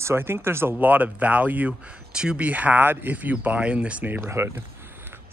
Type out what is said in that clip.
So I think there's a lot of value to be had if you buy in this neighborhood.